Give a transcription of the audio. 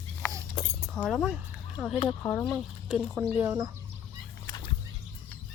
พอแล้วมั้ง เอาแค่นี้พอแล้วมั้ง กินคนเดียวเนาะ